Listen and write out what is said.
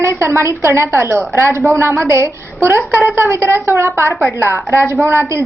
सन्मानित करण्यात आलं. राजभवनामध्ये पुरस्काराचा वितरण सोहळा पार पडला. राजभवनातील.